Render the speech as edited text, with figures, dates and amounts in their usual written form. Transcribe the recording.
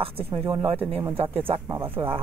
80 Millionen Leute nehmen und sagt, jetzt sagt mal was oder